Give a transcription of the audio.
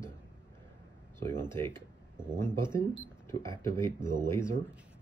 So you want to take one button to activate the laser.